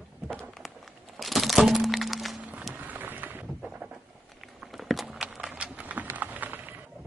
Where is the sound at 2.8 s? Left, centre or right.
Right.